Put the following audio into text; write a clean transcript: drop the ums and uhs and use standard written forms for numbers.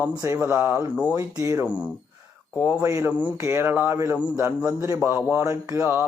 செய்வதால் நோய் தீரும். கோவையிலும் கேரளாவிலும் தன்வந்திரி பகவானுக்கு.